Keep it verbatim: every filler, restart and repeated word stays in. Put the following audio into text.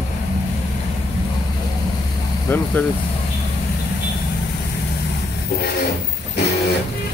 Vean ustedes.